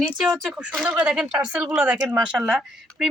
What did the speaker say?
নিচে হচ্ছে খুব সুন্দর করে দেখেন টার্সেল গুলো দেখেন মাশাআল্লাহ।